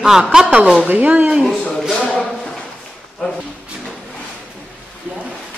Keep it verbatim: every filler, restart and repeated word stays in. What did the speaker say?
Ā, kataloga, jā, jā, jā. Klusā daba. Ar. Jā.